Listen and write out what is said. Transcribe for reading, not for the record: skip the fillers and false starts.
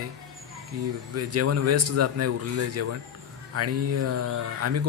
की जेवण वेस्ट जात नाही उरलेलं जेवण. आणि आम्ही.